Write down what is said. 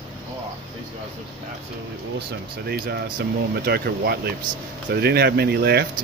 Oh, these guys look absolutely awesome. So these are some more Mdoka white lips. So they didn't have many left.